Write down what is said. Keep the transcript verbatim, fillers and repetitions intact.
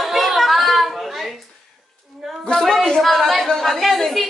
Gusto mo, bigyan pa natin ng ano yan eh.